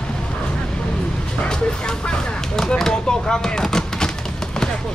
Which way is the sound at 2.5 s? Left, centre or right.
Centre.